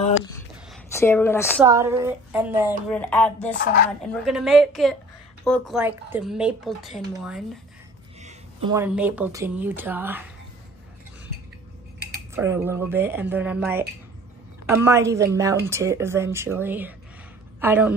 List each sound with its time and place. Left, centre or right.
0.9 s a woman's voice: centre
1.6 s a woman's voice: centre
3.5 s speech: left
4.1 s speech: centre
12.4 s a woman's voice: centre